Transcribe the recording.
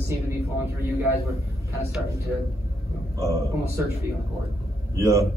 Seemed to be flowing through you guys were kind of starting to almost search for you on the court. Yeah.